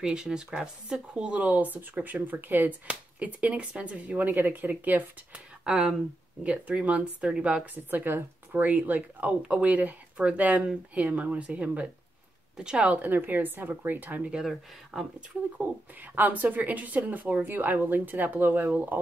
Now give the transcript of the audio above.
Creationist Crafts. It's a cool little subscription for kids. It's inexpensive if you want to get a kid a gift. You get 3 months, 30 bucks. It's like a great, like a way to, for them, him, I want to say him, but the child and their parents to have a great time together. It's really cool. So if you're interested in the full review, I will link to that below. I will